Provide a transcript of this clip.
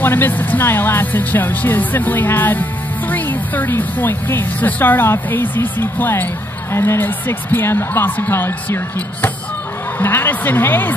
Want to miss the Ta'Niya Latson show. She has simply had 3 30-point games to start off ACC play. And then at 6 p.m., Boston College, Syracuse. Madison Hayes.